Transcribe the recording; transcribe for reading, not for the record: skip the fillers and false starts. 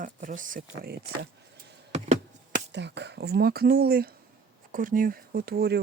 Розсипається. Так, вмакнули в корнеутворювач.